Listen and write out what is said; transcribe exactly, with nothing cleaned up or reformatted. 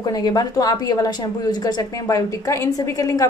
करने के बाद, तो आप ये वाला शैम्पू यूज कर सकते हैं बायोटिक का। इन सभी के लिंक।